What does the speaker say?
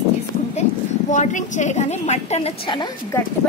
తీసుకుంటే వాటరింగ్ చేయగానే మట్టి అన్నది చాలా గట్టి.